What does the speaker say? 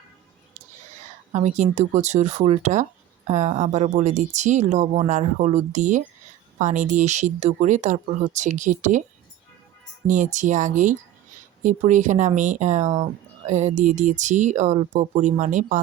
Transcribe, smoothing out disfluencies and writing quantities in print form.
আমি কিন্তু কচুর ফুলটা আবারও বলে দিচ্ছি, লবণ আর হলুদ দিয়ে পানি দিয়ে সিদ্ধ করে তারপর হচ্ছে ঘেটে নিয়েছি আগেই। এরপরে এখানে আমি দিয়ে দিয়েছি অল্প পরিমাণে।